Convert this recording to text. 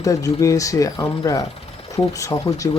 যুগে এসে আমরা খুব সহজ জীবন।